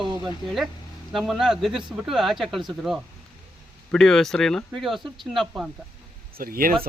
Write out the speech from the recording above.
ಹೋಗು ಅಂತೇಳಿ ನಮ್ಮನ್ನು ಗದರಿಸ್ಬಿಟ್ಟು ಆಚೆ ಕಳಿಸಿದ್ರು. PDO ಹೆಸರೇನು? PDO ಹೆಸರು ಚಿನ್ನಪ್ಪ ಅಂತ. ಸರ್, ಏನೇ.